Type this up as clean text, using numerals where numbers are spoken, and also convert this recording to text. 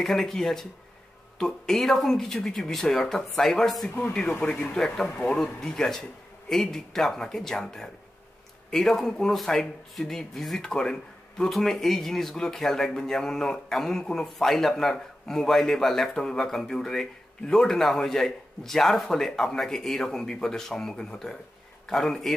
এখানে কি আছে। তো এই রকম কিছু কিছু বিষয়, অর্থাৎ সাইবার সিকিউরিটির ওপরে কিন্তু একটা বড় দিক আছে, এই দিকটা আপনাকে জানতে হবে। এইরকম কোনো সাইট যদি ভিজিট করেন, প্রথমে এই জিনিসগুলো খেয়াল রাখবেন, যেমন এমন কোনো ফাইল আপনার মোবাইলে বা ল্যাপটপে বা কম্পিউটারে লোড না হয়ে যায়, যার ফলে আপনাকে এই রকম বিপদের সম্মুখীন হতে হবে। কারণ এই